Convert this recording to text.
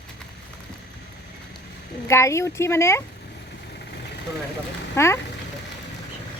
গাড়ী উঠি মানে, হা।